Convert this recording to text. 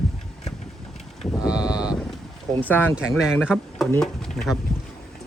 โครงสร้างแข็งแรงนะครับตัวนี้นะครับ